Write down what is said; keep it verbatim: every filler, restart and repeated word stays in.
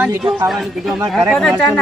ખાવાનું કીધું અમારે ઘરે.